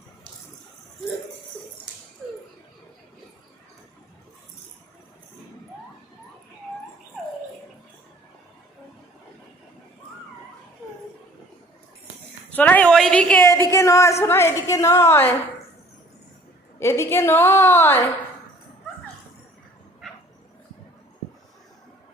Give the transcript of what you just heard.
সোনাই ওইদিকে, এদিকে নয়, সোনাই এদিকে নয়, এদিকে নয়।